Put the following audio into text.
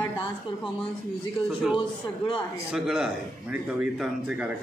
Dance performance, musical show सगळं आहे. सगळं आहे. म्हणजे कवितांचे कार्यक्रम.